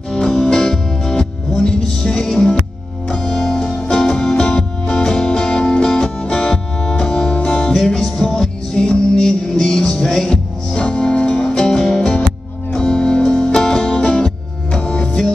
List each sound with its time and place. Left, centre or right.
0.1 s music: centre
7.3 s music: centre
7.7 s music: centre